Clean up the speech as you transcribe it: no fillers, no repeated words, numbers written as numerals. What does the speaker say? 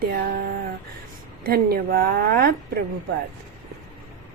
द्या. धन्यवाद प्रभुपाद.